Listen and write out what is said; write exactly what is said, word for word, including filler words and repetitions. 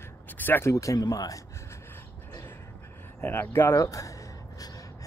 It's exactly what came to mind. And I got up.